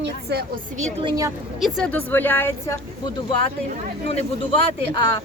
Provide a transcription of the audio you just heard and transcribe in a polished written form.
Це освітлення, і це дозволяється будувати, ну не будувати, а